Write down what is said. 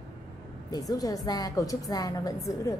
để giúp cho da, cấu trúc da nó vẫn giữ được.